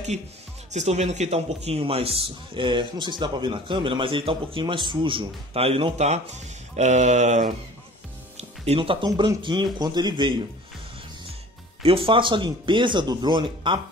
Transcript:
Vocês estão vendo que ele tá um pouquinho mais, não sei se dá pra ver na câmera, mas ele tá um pouquinho mais sujo, tá? Ele não tá tão branquinho quanto ele veio. Eu faço a limpeza do drone.